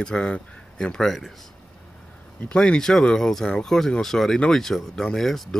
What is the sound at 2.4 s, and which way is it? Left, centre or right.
Speech, left.